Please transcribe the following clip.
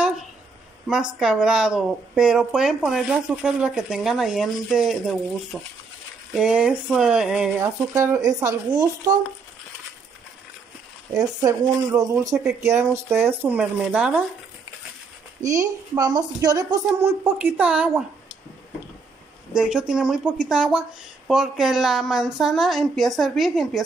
Mascabrado, pero pueden ponerle azúcar la que tengan ahí de uso. Es azúcar es al gusto, es según lo dulce que quieran ustedes su mermelada. Y vamos, yo le puse muy poquita agua. De hecho tiene muy poquita agua porque la manzana empieza a hervir y empieza